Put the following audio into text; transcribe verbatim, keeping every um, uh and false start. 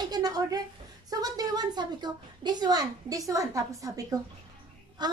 I gonna order? So what do you want? Sabi ko, this one, this one. Tapos sabi ko,